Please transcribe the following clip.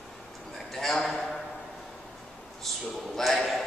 Come back down, swivel the leg.